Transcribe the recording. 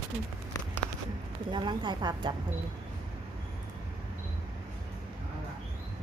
เพิ่นกำลังถ่ายภาพจำเพิ่นอยู่